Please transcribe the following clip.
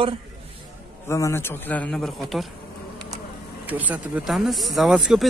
Va mana choklarini bir qator ko'rsatib o'tamiz. Заводской.